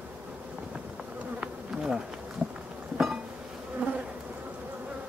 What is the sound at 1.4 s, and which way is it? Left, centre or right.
Bee, centre.